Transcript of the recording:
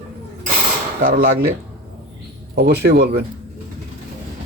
কারো লাগলে অবশ্যই বলবেন।